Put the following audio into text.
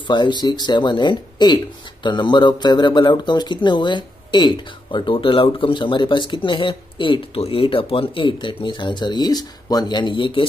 5, 6, 7 and 8। तो number of favourable outcomes कितने हुए? 8। और टोटल आउटकम्स हमारे पास कितने हैं? 8। तो 8 upon 8, that means answer is 1। यानी ये केस।